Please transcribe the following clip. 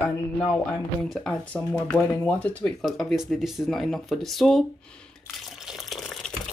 And now I'm going to add some more boiling water to it because obviously this is not enough for the soup.